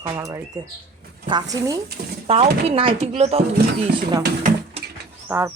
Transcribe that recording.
আমার বাড়িতে কাচিনি, তাও কি নাইটিগুলো তাও ধুয়ে দিয়েছিলাম। তারপর।